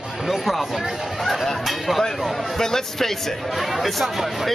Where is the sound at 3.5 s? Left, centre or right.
Centre.